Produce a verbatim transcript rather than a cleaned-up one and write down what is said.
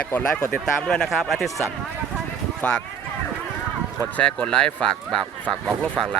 กดไลค์กดติดตามด้วยนะครับอาทิตย์ศักดิ์ ฝาก กดแชร์กดไลค์ฝากบอกฝากบอกลูกฝากหลาน